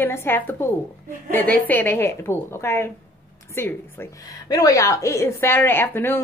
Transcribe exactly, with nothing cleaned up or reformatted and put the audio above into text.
Have to pull that they said they had to pull, okay? Seriously. But anyway, y'all, it is Saturday afternoon.